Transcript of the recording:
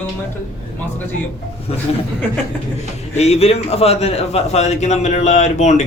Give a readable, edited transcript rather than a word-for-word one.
നന്നായിട്ട് മാസൊക്കെ ചെയ്യും. ഇവരും ഫഹദിക്കും തമ്മിലുള്ള ഒരു ബോണ്ടിങ്.